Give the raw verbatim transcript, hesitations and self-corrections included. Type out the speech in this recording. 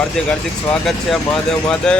હાર્દિક હાર્દિક સ્વાગત છે. મહાદેવ મહાદેવ.